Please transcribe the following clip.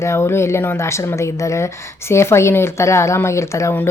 ಅವರು ಎಲ್ಲೇನೋ ಒಂದು ಆಶ್ರಮದಾಗ ಇದ್ದಾರೆ. ಸೇಫ್ ಆಗಿನೂ ಇರ್ತಾರೆ, ಆರಾಮಾಗಿರ್ತಾರೆ. ಉಂಡು.